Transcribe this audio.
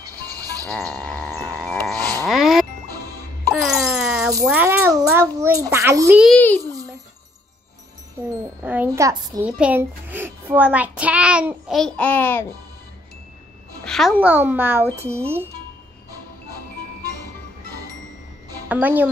What a lovely Dalim! I got sleeping for like 10 a.m. Hello, Multi. I'm on your.